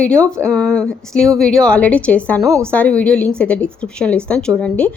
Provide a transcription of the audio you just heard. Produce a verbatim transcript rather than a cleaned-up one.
Video slew video already చేశాను. ఒకసారి video links అయితే డిస్క్రిప్షన్లో ఇస్తాను, చూడండి.